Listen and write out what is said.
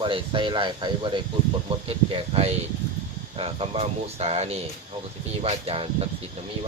บ่ได้ใส่ร้ายไผบ่ได้พูดปดมดเท็จแก่ใคร คำว่ามุสานี่เฮาก็สิมีวาจาศักดิ์สิทธิ์มี